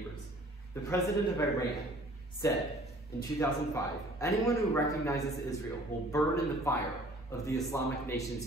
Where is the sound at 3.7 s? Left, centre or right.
Centre.